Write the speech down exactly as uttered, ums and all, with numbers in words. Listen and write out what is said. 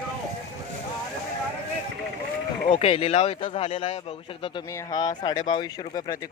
Okay, लिलाव इथं झालेला आहे. बघू शकता तुम्ही, हा साडे बावीसशे रुपये प्रति.